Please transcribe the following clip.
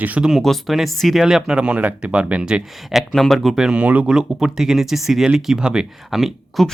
শুধু মুখস্থ এনে সিরিয়ালে আপনারা মনে রাখতে পারবেন যে 1 নম্বর গ্রুপের মৌলগুলো উপর থেকে নিচে সিরিয়ালি কিভাবে আমি খুব।